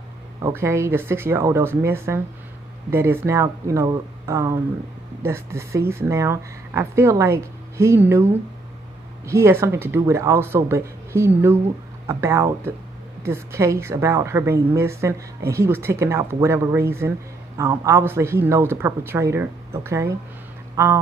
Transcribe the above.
Okay, the 6-year-old that was missing, that is now, you know, that's deceased now. I feel like he knew he had something to do with it also, but he knew about this case, about her being missing, and he was taken out for whatever reason. Obviously, he knows the perpetrator, okay?